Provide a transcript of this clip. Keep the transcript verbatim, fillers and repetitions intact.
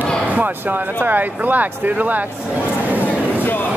Come on, Sean. That's all right. Relax, dude. Relax.